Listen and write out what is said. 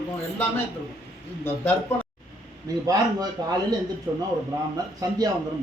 எல்லாமே இருக்கும். இந்த தர்ப்பணம் நீங்கள் பாருங்க, காலையில் எந்திரிச்சோன்னா ஒரு பிராமணர் சந்தியாவந்தனம்.